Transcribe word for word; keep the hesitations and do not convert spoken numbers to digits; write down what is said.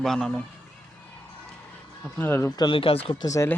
বানানো। আপনারা রূপটালির কাজ করতে চাইলে।